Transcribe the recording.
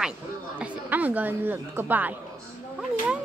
That's it. I'm gonna go and look. Goodbye. Bye.